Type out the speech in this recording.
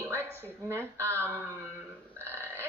Έτσι. Ναι.